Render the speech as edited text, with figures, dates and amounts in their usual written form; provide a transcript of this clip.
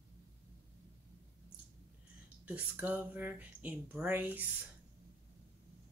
Discover, embrace.